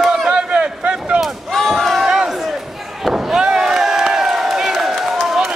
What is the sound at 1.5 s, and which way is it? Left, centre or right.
Battle cry, centre.